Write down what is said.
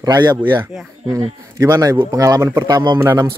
Raya, Bu ya. Ya. Gimana Ibu pengalaman pertama menanam